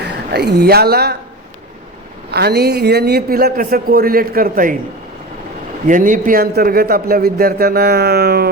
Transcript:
याला आणि NEPला कसं कोरिलेट करता येईल? NEP अंतर्गत आपल्या विद्यार्थ्यांना.